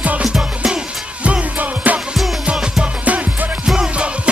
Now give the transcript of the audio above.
Motherfucker, move. Move, motherfucker, move, motherfucker, move. Move, motherfucker.